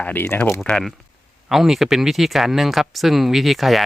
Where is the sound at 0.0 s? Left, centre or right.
Left.